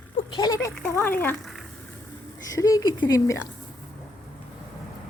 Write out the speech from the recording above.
Bu kelebek de var ya. Şuraya getireyim biraz.